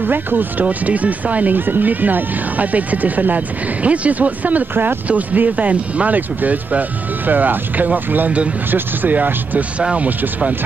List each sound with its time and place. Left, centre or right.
0.0 s speech: right